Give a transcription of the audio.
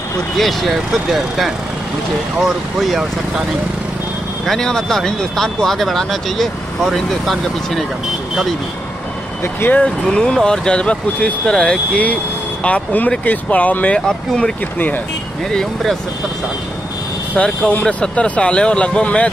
उद्देश्य खुद दें, मुझे और कोई आवश्यकता नहीं। कहने का मतलब हिंदुस्तान को आगे बढ़ाना चाहिए और हिंदुस्तान के पीछे नहीं करना चाहिए कभी भी। देखिए, जुनून और जज्बा कुछ इस तरह है कि आप उम्र के इस पड़ाव में, आपकी उम्र कितनी है? मेरी उम्र 70 साल है। सर का उम्र 70 साल है और लगभग मैं